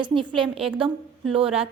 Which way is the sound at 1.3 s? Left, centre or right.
Right.